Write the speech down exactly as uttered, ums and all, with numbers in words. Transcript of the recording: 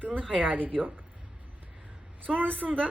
Hayal ediyor. Sonrasında.